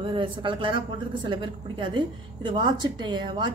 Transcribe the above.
Colour கலராக போடுறதுக்கு சில பேருக்கு பிடிக்காது. இது வாட்ச்.